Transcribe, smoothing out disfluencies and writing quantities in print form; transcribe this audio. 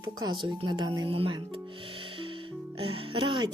Показують на даний момент. Радість.